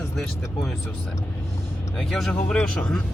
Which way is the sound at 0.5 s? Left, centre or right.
Centre.